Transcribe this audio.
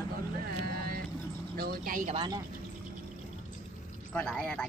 Con đồ chay cả ban đó. Có lại tại.